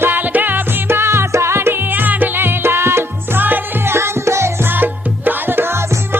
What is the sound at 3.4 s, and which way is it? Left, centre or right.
Music, right.